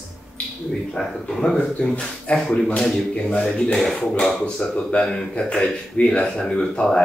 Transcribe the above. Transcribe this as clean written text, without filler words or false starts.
Ő itt látható mögöttünk. Ekkoriban egyébként már egy ideje foglalkoztatott bennünket egy véletlenül talált